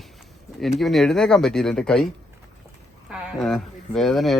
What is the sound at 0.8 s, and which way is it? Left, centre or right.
Speech, centre.